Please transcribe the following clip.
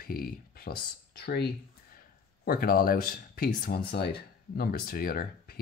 P plus 3. Work it all out, p's to one side, numbers to the other, p.